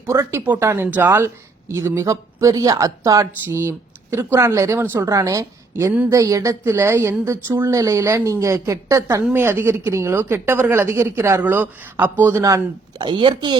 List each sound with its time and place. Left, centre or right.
0.1 s a woman's voice: right
0.4 s speech: right
1.6 s a woman's voice: right
5.0 s a woman's voice: right
9.3 s a woman's voice: right
12.4 s a woman's voice: right
13.1 s speech: right